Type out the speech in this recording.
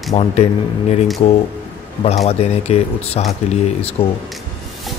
Mountaineering को बढ़ावा देने के उत्साह के लिए इसको।